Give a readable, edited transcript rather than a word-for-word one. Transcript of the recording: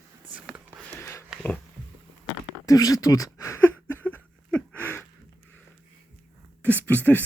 Цікаво. О, ти вже тут. Ти спустився.